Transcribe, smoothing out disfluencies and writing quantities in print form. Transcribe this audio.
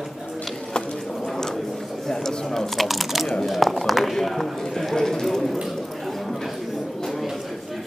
Yeah, that's what I was talking about. Yeah. So.